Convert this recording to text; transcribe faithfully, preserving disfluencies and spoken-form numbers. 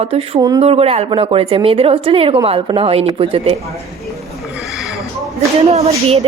কত সুন্দর করে আলপনা করেছে। মেয়েদের হোস্টেলে এরকম আলপনা হয়নি পুজোতে। জন্য আমার বিয়ে।